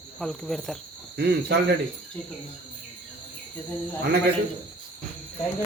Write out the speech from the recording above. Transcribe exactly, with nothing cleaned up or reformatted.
వాళ్ళకి పెడతారు. చాలు డాడీ. అన్నకేటు.